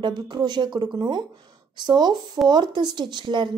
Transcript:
Double crochet கொடுக்கணும். So fourth ஸ்டிச்சில்.